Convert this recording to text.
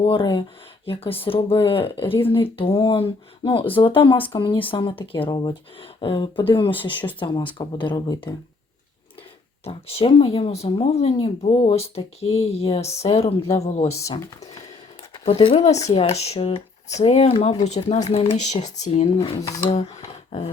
Пори, якось робить рівний тон. Ну, золота маска мені саме таке робить. Подивимося, що ця маска буде робити. Так, ще в моєму замовленні був ось такий серум для волосся. Подивилась я, що це, мабуть, одна з найнижчих цін з